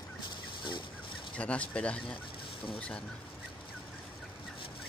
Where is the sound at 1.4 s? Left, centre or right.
Centre.